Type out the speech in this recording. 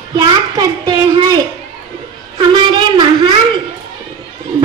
याद करते हैं। हमारे महान।